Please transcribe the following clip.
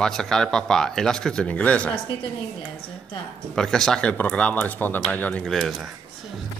Va a cercare papà e l'ha scritto in inglese. L'ha scritto in inglese, Dad. Perché sa che il programma risponde meglio all'inglese. Sì.